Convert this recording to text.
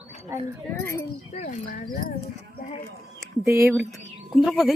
ಅಂತೂ ಇಂತೂ ಮಾಡ್ಲ. ದೇವ್ರದ್ದು ಕುಂದ್ರಬೋದಿಲ್ಲ.